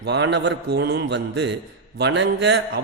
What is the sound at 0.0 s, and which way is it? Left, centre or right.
A man's voice, right.